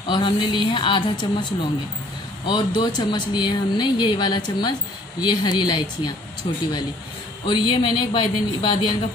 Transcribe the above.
और हमने लिए हैं आधा चम्मच लौंगे और 2 चम्मच लिए हैं हमने यही वाला चम्मच, ये हरी इलायचियाँ छोटी वाली। और ये मैंने एक बादियान का।